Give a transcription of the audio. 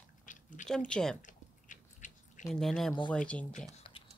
잼잼. 내내 먹어야지 이제.